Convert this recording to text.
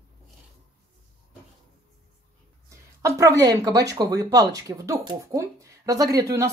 Отправляем кабачковые палочки в духовку, разогретую на